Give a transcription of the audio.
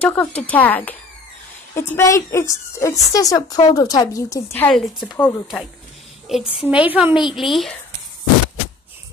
Took off the tag. It's just a prototype. You can tell it's a prototype. It's made from Meatly.